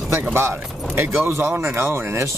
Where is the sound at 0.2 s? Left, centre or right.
Right.